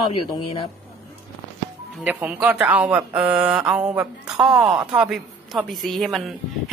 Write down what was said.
อยู่ตรงนี้นะครับ เดี๋ยวผมก็จะเอาแบบ เอาแบบท่อ PC ให้มัน